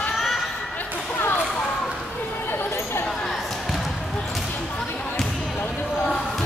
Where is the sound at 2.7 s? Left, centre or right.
Left.